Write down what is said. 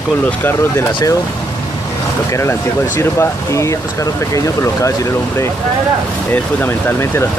Con los carros del aseo, lo que era la antigua Emsirva, y estos carros pequeños, por lo que acaba de decir el hombre, es fundamentalmente los